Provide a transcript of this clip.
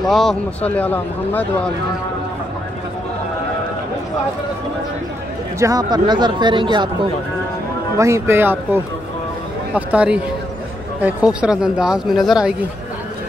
अल्लाहुम्मा सल्ली अला मुहम्मद व आलि मुहम्मद। जहाँ पर नज़र फेरेंगे आपको वहीं पे आपको अफ्तारी एक खूबसूरत अंदाज़ में नज़र आएगी।